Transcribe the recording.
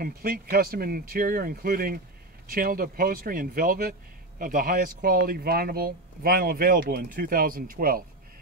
Complete custom interior, including channeled upholstery and velvet of the highest quality vinyl available in 2012.